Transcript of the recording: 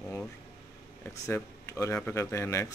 और एक्सेप्ट, और यहाँ पे करते हैं नेक्स्ट।